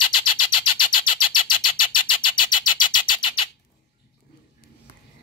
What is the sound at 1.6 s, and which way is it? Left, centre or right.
Vehicle, left.